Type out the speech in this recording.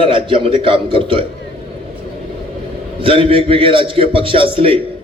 राज्यामध्ये काम करतोय. जरी वेगवेगळे राजकीय पक्ष असले.